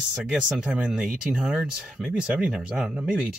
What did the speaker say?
I guess sometime in the 1800s, maybe 1700s, I don't know, maybe